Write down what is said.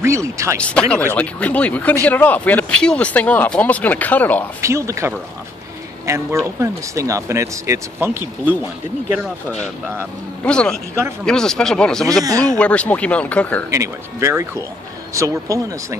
Really tight. Stuck on there, like you couldn't believe we couldn't get it off. We had to peel this thing off. Almost going to cut it off. Peeled the cover off, and we're opening this thing up, and it's a funky blue one. Didn't he get it off a? He got it from. It was a special bonus. It was a blue Weber Smoky Mountain cooker. Anyways, very cool. So we're pulling this thing